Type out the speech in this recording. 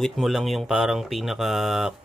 Mo lang yung parang pinaka